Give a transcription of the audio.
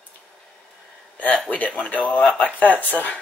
But we didn't want to go all out like that, so